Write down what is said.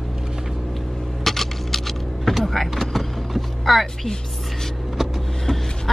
Okay. All right, peeps.